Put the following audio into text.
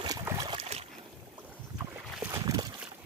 (no speech)